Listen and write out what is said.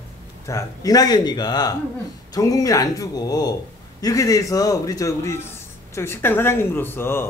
자, 이낙연이가 전 국민 안 주고 이렇게 돼서 우리 저 식당 사장님으로서.